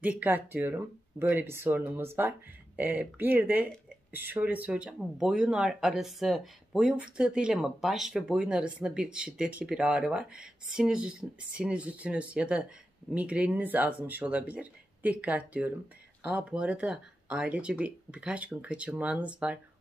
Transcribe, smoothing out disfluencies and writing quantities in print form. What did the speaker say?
Dikkat diyorum. Böyle bir sorunumuz var. Bir de şöyle söyleyeceğim. Boyun arası, boyun fıtığı değil ama baş ve boyun arasında bir şiddetli bir ağrı var. Sinüzitiniz ya da migreniniz azmış olabilir. Dikkat diyorum. Bu arada ailece birkaç gün kaçınmanız var.